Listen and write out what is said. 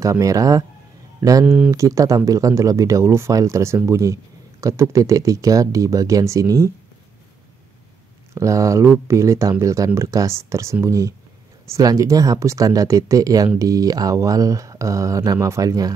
Kamera dan kita tampilkan terlebih dahulu file tersembunyi. Ketuk titik 3 di bagian sini, lalu pilih tampilkan berkas tersembunyi. Selanjutnya hapus tanda titik yang di awal nama filenya.